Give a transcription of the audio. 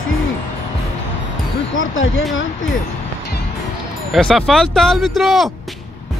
Sí. No importa, llega antes. ¡Esa falta, árbitro!